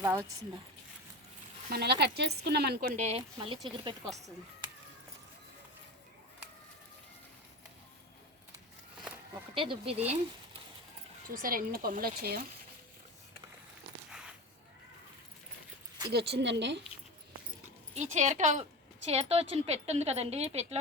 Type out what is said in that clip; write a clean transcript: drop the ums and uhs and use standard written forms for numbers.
బాగా వచ్చిందా? మనం ఇలా కట్ చేసుకున్నాం అనుకోండి, మళ్ళీ చిగురు పెట్టుకొస్తుంది. ఒకటే దుబ్బిది. చూసారా ఎన్ని కొమ్మలు వచ్చాయో. ఇది వచ్చిందండి. ఈ చీరతో వచ్చిన పెట్టు ఉంది కదండి, పెట్టెలో.